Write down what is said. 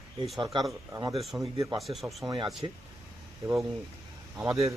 এই সরকার আমাদের শ্রমিকদের পাশে সবসময় আছে এবং আমাদের।